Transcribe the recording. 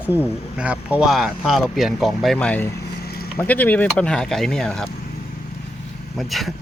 คู่นะครับ เพราะว่าถ้าเราเปลี่ยนกล่องใบใหม่ มันก็จะมีปัญหากับไอเนี่ยครับ มันจะ